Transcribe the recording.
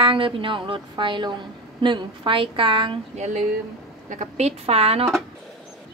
างเด้อพี่น้อง ลดไฟลง นึ่งไฟกลาง อย่าลืม แล้วก็ปิดฝาเนาะ